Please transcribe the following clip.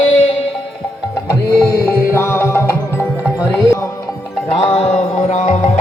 Hare Ram Hare Ram Ram.